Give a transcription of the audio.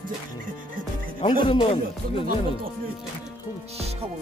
안 그러면 이게 얘는 손이 치 하고.